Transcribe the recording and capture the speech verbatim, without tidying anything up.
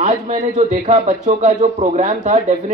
आज मैंने जो देखा बच्चों का जो प्रोग्राम था, डेफिनेटली।